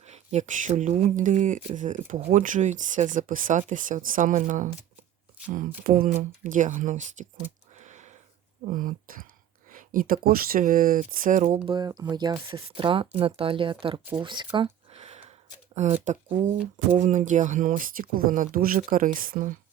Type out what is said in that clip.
Якщо люди погоджуються записатися от саме на повну діагностику. От. І також це робить моя сестра Наталія Тарковська. Таку повну діагностику, вона дуже корисна.